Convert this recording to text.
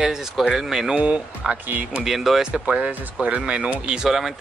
Puedes escoger el menú, aquí hundiendo este puedes escoger el menú y solamente